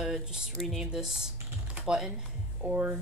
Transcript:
Just rename this button, or